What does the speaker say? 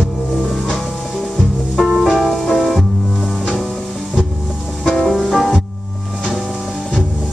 (no speech)